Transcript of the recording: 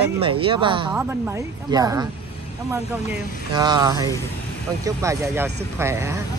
Bên Mỹ á bà. Ở bên Mỹ. Cảm ơn. Cảm ơn cô nhiều. Rồi, con chúc bà dồi dào sức khỏe.